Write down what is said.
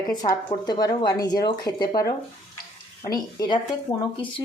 Serve করতে পারো বা নিজেরাও খেতে পারো। মানে এটাতে কোনো কিছু।